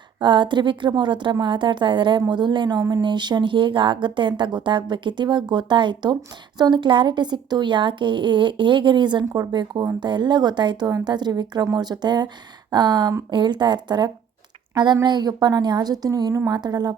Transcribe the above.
ತ್ರಿವಿಕ್ರಮ್ ಅವ್ರ ಹತ್ರ ಮಾತಾಡ್ತಾ ಇದ್ದಾರೆ. ಮೊದಲನೇ ನಾಮಿನೇಷನ್ ಹೇಗಾಗುತ್ತೆ ಅಂತ ಗೊತ್ತಾಗಬೇಕಿತ್ತು, ಇವಾಗ ಗೊತ್ತಾಯಿತು. ಸೊ ಒಂದು ಕ್ಲಾರಿಟಿ ಸಿಕ್ತು, ಯಾಕೆ ಹೇಗೆ ರೀಸನ್ ಕೊಡಬೇಕು ಅಂತ ಎಲ್ಲ ಗೊತ್ತಾಯಿತು ಅಂತ ತ್ರಿವಿಕ್ರಮ್ ಅವ್ರ ಜೊತೆ ಹೇಳ್ತಾ ಇರ್ತಾರೆ. ಅದಾದಮೇಲೆ ಅಯ್ಯಪ್ಪ, ನಾನು ಯಾರ ಜೊತೆನೂ ಏನೂ ಮಾತಾಡಲ್ಲ.